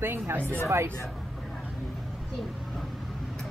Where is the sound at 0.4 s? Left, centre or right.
Centre.